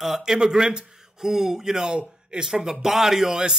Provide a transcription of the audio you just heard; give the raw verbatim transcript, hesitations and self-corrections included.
uh, immigrant who, you know, is from the barrio.